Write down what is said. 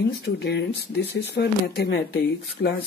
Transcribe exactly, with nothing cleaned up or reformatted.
Students, this is for mathematics class.